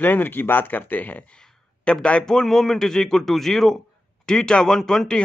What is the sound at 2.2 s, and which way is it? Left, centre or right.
A man's voice, centre.